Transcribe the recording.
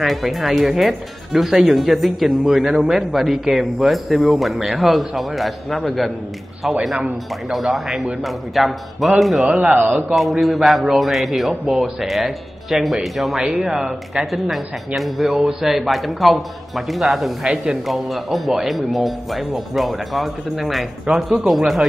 2,2 GHz, được xây dựng trên tiến trình 10 nanomet và đi kèm với CPU mạnh mẽ hơn so với lại Snapdragon 675 khoảng đâu đó 20 đến 30%. Và hơn nữa là ở con Realme 3 Pro này thì Oppo sẽ trang bị cho máy cái tính năng sạc nhanh VOOC 3.0 mà chúng ta đã từng thấy trên con Oppo F11 và F11 Pro đã có cái tính năng này. Rồi cuối cùng là thời